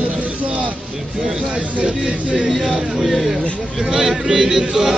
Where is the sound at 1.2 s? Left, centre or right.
Centre.